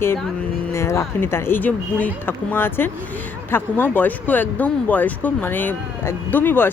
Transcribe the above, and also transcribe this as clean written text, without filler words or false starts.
রাখেনি তার। এই যে বুড়ি ঠাকুমা আছেন, ঠাকুমা বয়স্ক, একদম বয়স্ক, মানে একদমই বয়স্ক।